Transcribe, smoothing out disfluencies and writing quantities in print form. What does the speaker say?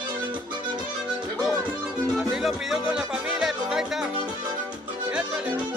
Así lo pidió con la familia y pues ahí está. Échale.